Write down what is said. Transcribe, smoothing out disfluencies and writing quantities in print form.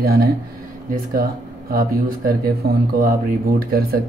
जाना है, जिसका आप यूज़ करके फ़ोन को आप रिबूट कर सकते।